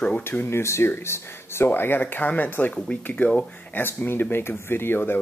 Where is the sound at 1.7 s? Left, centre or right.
Left.